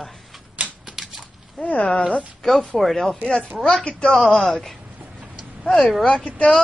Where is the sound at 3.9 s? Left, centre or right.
Left.